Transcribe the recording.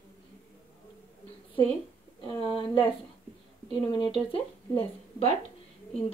से लेस है, डिनोमिनेटर से लेस है, बट इन।